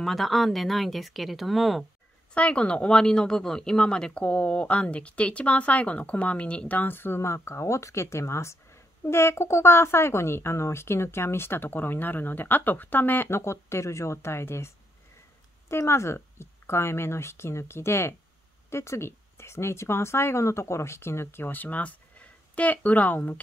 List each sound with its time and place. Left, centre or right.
0.0 s speech: centre
2.3 s speech: centre
6.9 s speech: left
15.7 s speech: left